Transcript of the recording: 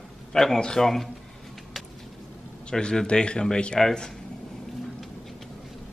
500 gram. Zo ziet het deeg er een beetje uit.